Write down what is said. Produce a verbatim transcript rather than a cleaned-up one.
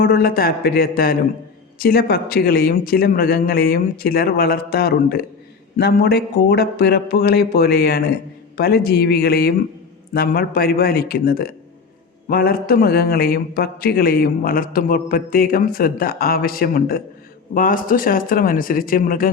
ോടുള്ള താല്പര്യത്താലും ചില പക്ഷികളെയും ചില മൃഗങ്ങളെയും ചിലർ വളർത്താറുണ്ട്. നമ്മുടെ കൂടപ്പിറപ്പുകളെ പോലെയാണ് പല ജീവികളെയും നമ്മൾ പരിപാലിക്കുന്നത്. വളർത്തു മൃഗങ്ങളെയും പക്ഷികളെയും വളർത്തുമ്പോൾ പ്രത്യേകം ശ്രദ്ധ ആവശ്യമുണ്ട്. വാസ്തുശാസ്ത്രമനുസരിച്ച് മൃഗ.